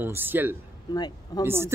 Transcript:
Mon ciel. Ouais. Mais